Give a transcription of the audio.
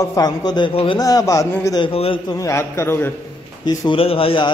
शाम को देखोगे ना या बाद में भी देखोगे तो तुम याद करोगे कि सूरज भाई आए।